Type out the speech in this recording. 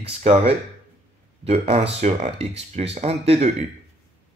X carré de 1 sur 1 x plus 1 d de u.